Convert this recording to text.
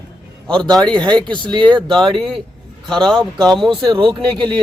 और दाढ़ी है किस लिए? दाढ़ी खराब कामों से रोकने के लिए।